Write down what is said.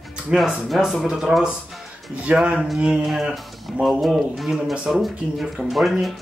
Мясо. Мясо в этот раз я не молол ни на мясорубке, ни в комбайне.